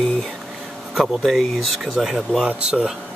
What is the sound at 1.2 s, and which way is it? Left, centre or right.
Speech, centre.